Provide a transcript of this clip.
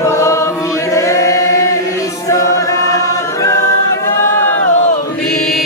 Fidelis ora pro nobis.